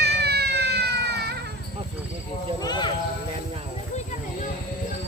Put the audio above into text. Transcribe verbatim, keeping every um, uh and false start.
เขาสูบมันสิเสียมันก็แล่นเงา